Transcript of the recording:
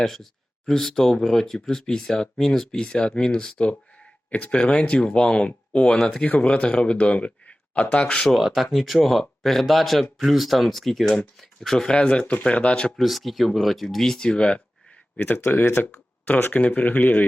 Щось. Плюс 100 оборотів, плюс 50, мінус 50, мінус 100. Експериментів валом. О, на таких оборотах робить добре. А так що? А так нічого. Передача плюс там скільки там. Якщо фрезер, то передача плюс скільки оборотів? 200 вверх. Ви так трошки не перерегулюєте.